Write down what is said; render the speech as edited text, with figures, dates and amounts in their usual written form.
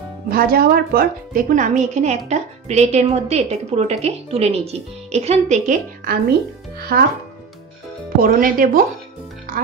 ভাজা হওয়ার পর দেখুন আমি এখানে একটা প্লেটের মধ্যে এটাকে পুরোটাকে তুলে নিয়েছি। এখান থেকে আমি হাফ ফোড়নে দেব।